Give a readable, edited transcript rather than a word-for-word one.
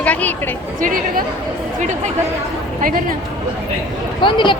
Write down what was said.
काही इकडे. स्वीट, इकडे बघ. स्वीट, हाय कर, हाय कर ना. कोण दिले?